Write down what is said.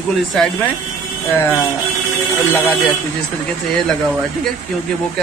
बिल्कुल इस साइड में लगा दिया कुछ इस तरीके से ये लगा हुआ है, ठीक है। क्योंकि वो क्या।